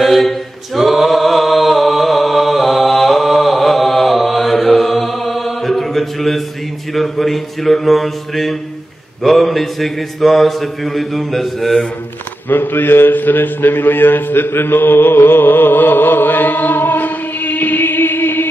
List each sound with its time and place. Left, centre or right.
0.0 s mantra: centre
6.9 s a sound: centre
9.2 s mantra: centre
12.4 s a man's voice: left